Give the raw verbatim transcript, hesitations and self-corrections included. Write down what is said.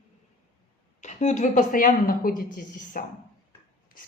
Ну вот вы постоянно находитесь здесь сам.